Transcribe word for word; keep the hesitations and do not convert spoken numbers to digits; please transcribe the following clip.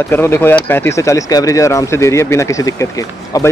बात करो तो देखो यार पैंतीस से चालीस का एवरेज आराम से दे रही है बिना किसी दिक्कत के। अब।